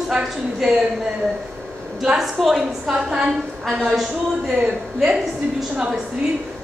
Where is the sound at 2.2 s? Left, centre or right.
Centre.